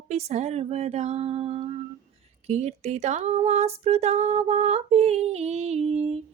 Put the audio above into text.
సర్వదా కీర్తితా వా స్మృతా వాపి.